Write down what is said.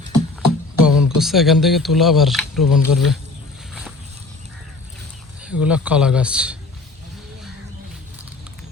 বপন করছে, এখান থেকে তুলে আবার রোপণ করবে। এগুলো কলা গাছ।